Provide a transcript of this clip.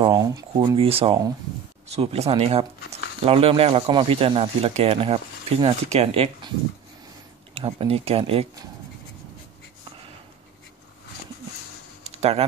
2คูณ v 2สูตรเป็นลักษณะนี้ครับ เราเริ่มแรกเราก็มาพิจารณาทีละแกนนะครับ พิจารณาที่แกน x นะครับ อันนี้แกน x จากการ